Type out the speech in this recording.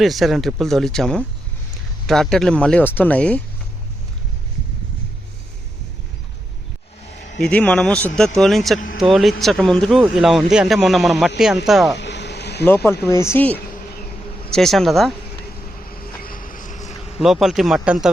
ఇటు సైడ్ 2 ట్రిప్పులు తోలిచ్చాము. ట్రాక్టర్లు మళ్ళీ వస్తున్నాయి. ఇది మనము శుద్ధ తోలించక ముందు ఇలా ఉంది. అంటే మొన్న మనం మట్టి అంతా లోపలికి వేసి చేశాం కదా, లోపలికి మట్టి అంతా.